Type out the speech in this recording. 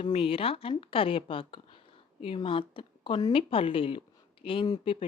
కొత్తిమీర అండ్ కరివేపాకు, ఇవి మాత్రం కొన్ని పల్లీలు ఏంపి.